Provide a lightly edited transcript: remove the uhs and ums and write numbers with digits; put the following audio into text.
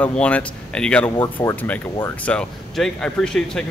Want it, and you got to work for it to make it work. So, Jake, I appreciate you taking